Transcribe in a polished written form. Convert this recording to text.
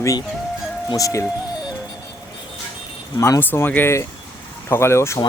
খুবই মুশকিল। মানুষ তোমাকে ঠকালেও সমাজ।